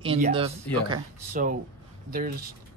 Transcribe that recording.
In the... Yeah. Okay. So there's...